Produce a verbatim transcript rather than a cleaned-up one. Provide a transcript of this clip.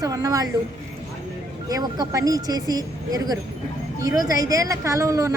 ఉన్నవాళ్ళు ఏ ఒక్క పని చేసి ఎరుగరు. ఈరోజు ఐదేళ్ల కాలంలో.